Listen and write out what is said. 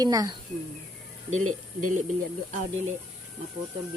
Na. Dili bilyar, dili maputol.